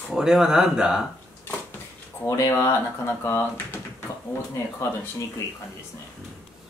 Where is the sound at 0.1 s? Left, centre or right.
Centre.